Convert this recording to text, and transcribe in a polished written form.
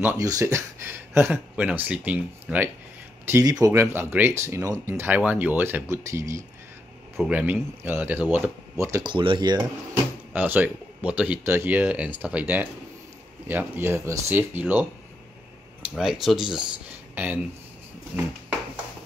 Not use it when I'm sleeping, right? TV programs are great. You know, in Taiwan, you always have good TV programming. There's a water cooler here. Sorry, water heater here and stuff like that. Yeah, you have a safe below, right? So this is, and.